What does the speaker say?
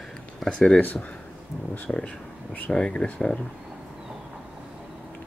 Hacer eso. Vamos a ver, vamos a ingresar.